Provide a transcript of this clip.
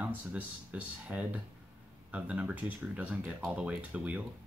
So this head of the number 2 screw doesn't get all the way to the wheel.